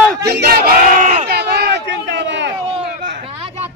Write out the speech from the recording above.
जिंदाबाद। जिंदाबाद।